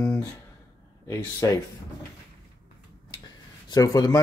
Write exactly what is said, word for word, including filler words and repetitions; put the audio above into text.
a safe. So for the money.